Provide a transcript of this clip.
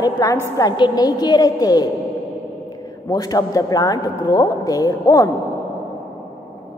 Plants planted नहीं किए रहते। Most of the plant grow their own.